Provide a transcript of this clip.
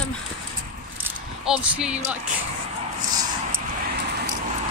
Obviously, like.